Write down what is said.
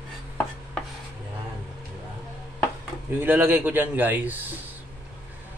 Yan, diba? Yung ilalagay ko dyan guys,